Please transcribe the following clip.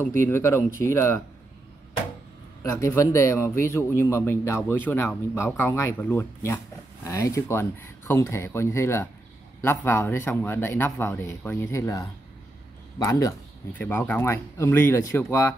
Thông tin với các đồng chí là cái vấn đề mà ví dụ như mà mình đào bới chỗ nào mình báo cáo ngay và luôn nha. Đấy, chứ còn không thể coi như thế là lắp vào thế xong rồi đậy nắp vào để coi như thế là bán được, mình phải báo cáo ngay. Âm ly là chưa qua.